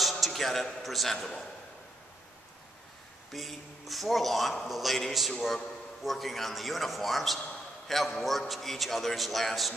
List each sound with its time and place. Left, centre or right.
0.0 s a man's voice: centre
1.1 s a man's voice: centre
3.3 s a man's voice: centre